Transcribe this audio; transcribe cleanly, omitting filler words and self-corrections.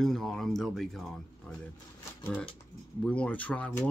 On them, they'll be gone by then. But we want to try one.